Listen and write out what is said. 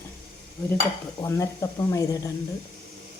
1 cup 1.5 cup മൈദ ഇടുന്നുണ്ട്.